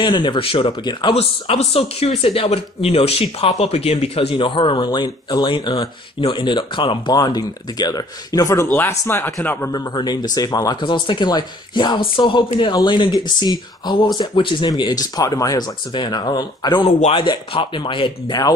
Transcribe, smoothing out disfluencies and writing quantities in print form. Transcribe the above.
Never showed up again. I was so curious that that would, you know, she'd pop up again because, you know, her and Elena, you know, ended up kind of bonding together. You know, for the last night, I cannot remember her name to save my life because I was thinking like, yeah, I was so hoping that Elena get to see, oh, what was that witch's name again? It just popped in my head. It was like Savannah. I don't know why that popped in my head now.